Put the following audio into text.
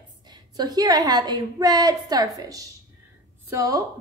So here I have a red starfish. So